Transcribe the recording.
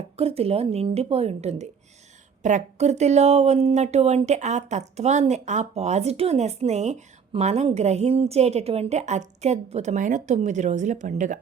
ప్రకృతిలో నిండిపోయి ఉంటుంది. ప్రకృతిలో ఉన్నటువంటి ఆ తత్వాన్ని, ఆ పాజిటివ్నెస్ని మనం గ్రహించేటటువంటి అత్యద్భుతమైన 9 రోజుల పండుగ.